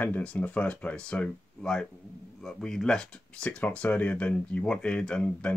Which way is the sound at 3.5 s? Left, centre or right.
Left.